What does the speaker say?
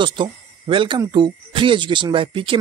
दोस्तों, welcome to free education by PK।